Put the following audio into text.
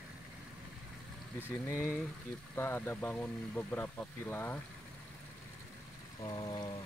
Di sini kita ada bangun beberapa villa.